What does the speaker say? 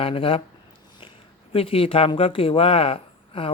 นะครับ วิธีทำก็คือว่าเอา